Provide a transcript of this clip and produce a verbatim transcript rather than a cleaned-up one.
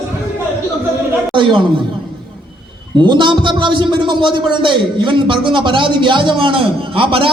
പറയുവാണെന്ന്. മൂന്നാമത്തെ പ്രാവശ്യം വരുമ്പോൾ ബോധ്യപ്പെടണ്ടേ, ഇവൻ പറയുന്ന പരാതി വ്യാജമാണ്. ആ പരാതി.